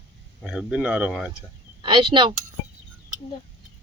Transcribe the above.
হেব্বি নরম আছে। আয়ুষ নাও।